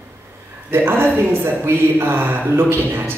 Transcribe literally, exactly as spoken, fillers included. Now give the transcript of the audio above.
The other things that we are looking at.